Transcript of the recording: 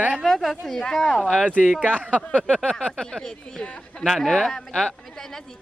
น่าจะ49 เออ49 47สิ นั่นเนี่ยนะ ไม่ใช่นะ